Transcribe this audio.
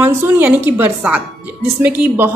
Monsoon यानी कि बरसात, जिसमें कि बहुत।